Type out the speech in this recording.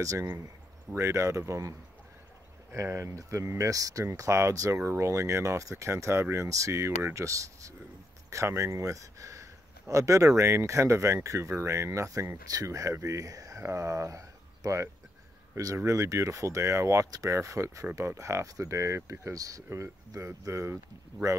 Rising right out of them, and the mist and clouds that were rolling in off the Cantabrian Sea were just coming with a bit of rain, kind of Vancouver rain, nothing too heavy, but it was a really beautiful day. I walked barefoot for about half the day because it was the route.